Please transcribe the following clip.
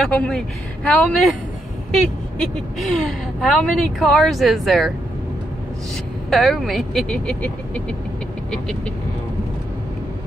Tell me how many cars is there? Show me.